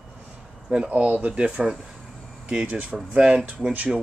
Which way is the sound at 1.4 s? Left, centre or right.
Centre.